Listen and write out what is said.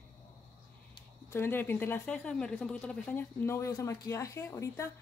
Solamente me pinté las cejas, me rizé un poquito las pestañas. No voy a usar maquillaje ahorita.